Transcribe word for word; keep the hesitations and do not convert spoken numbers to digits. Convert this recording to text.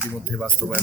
ইতিমধ্যে বাস্তবায়ন।